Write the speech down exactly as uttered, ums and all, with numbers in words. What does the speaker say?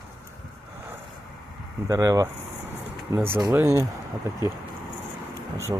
Дерева не зелені, а такі.